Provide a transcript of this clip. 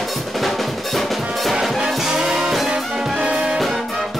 (no speech)